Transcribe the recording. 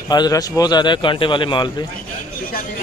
आज रश बहुत ज़्यादा है कांटे वाले माल पे।